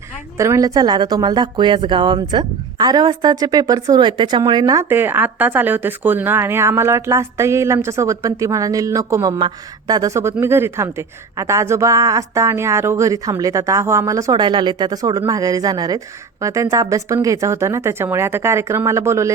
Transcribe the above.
तर म्हणलं चला आता तुम्हाला दाखवूयाच गाव आमचं. 12 वाजताचे पेपर सुरू आहेत, त्याच्यामुळे ना ते आत्ताच आले होते स्कूलनं आणि आम्हाला वाटलं आस्था येईल आमच्यासोबत, पण ती म्हणाली नको मम्मा, दादासोबत मी घरी थांबते. आता आजोबा आस्था आणि आरो घरी थांबलेत. आता आहो आम्हाला सोडायला आले, ते आता सोडून माघारी जाणार आहेत. मग त्यांचा अभ्यास पण घ्यायचा होता ना, त्याच्यामुळे आता कार्यक्रमाला बोलवले.